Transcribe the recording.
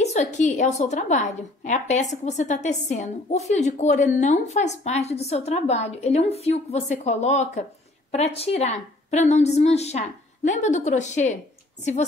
Isso aqui é o seu trabalho, é a peça que você está tecendo. O fio de cor, ele não faz parte do seu trabalho, ele é um fio que você coloca para tirar, para não desmanchar. Lembra do crochê? Se